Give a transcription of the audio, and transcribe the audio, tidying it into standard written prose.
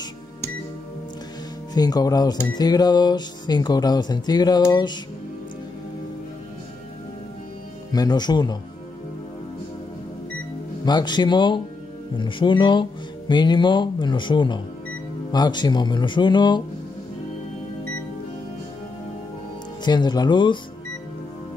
5 grados centígrados, 5 grados centígrados, menos 1. Máximo, menos 1, mínimo, menos 1, máximo, menos 1. Enciendes la luz.